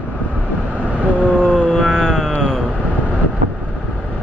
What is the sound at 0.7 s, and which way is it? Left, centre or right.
Vehicle, right.